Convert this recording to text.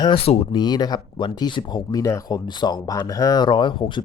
5 สูตรนี้นะครับ วันที่ 16 มีนาคม